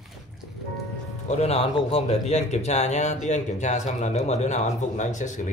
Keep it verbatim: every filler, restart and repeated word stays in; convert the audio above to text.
Có đứa nào ăn vụng không? Để tí anh kiểm tra nhá. Tí anh kiểm tra xem là nếu mà đứa nào ăn vụng là anh sẽ xử lý.